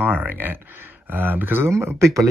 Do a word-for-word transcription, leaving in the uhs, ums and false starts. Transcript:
It, um, because I'm a big believer.